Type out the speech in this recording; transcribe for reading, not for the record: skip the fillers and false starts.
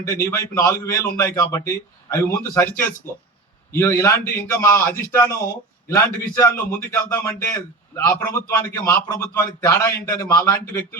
అంటే నీ వైపు 4,000 ఉన్నాయి కాబట్టి అవి ముందు సరిచేసుకో. ఇలాంటి ఇంకా మా అధిష్టానం ఇలాంటి విషయాల్లో ముందుకెళ్తామంటే ఆ ప్రభుత్వానికి మా ప్రభుత్వానికి తేడా ఏంటని మా లాంటి వ్యక్తులు.